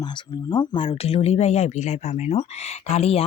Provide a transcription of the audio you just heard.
မှာဆိုလို့နော်မတို့ဒီလိုလေးပဲရိုက်ပေးလိုက်ပါမယ်နော်ဒါလေးက။